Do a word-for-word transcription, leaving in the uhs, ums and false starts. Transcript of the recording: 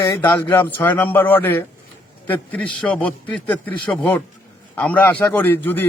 এই দাসগ্রাম ছয় নম্বর ওয়ার্ডে তেত্রিশশো বত্রিশ তেত্রিশশো ভোট। আমরা আশা করি যদি।